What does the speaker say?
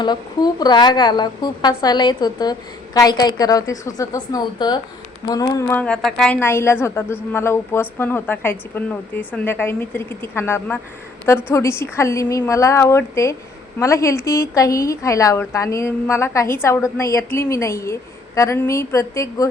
मला खूप राग आला, खूप हसायला येत होतं. काय काय करावं ते सुचतच नव्हतं. म्हणून मग आता काय नाईलाज होता दुसरं, मला उपवास पण होता, खायची पण नव्हती. संध्याकाळी मी तरी किती खाणार ना, तर थोडीशी खाल्ली मी. मला आवडते, मला हेल्थी काहीही खायला आवडतं आणि मला काहीच आवडत नाही यातली मी नाही आहे, कारण मी प्रत्येक गोष्ट.